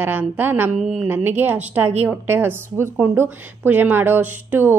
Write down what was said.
ಅಂತ. ನನಗೆ ಅಷ್ಟಾಗಿ ಹೊಟ್ಟೆ ಹಸ್ಬಿಕೊಂಡು ಪೂಜೆ ಮಾಡೋಷ್ಟು.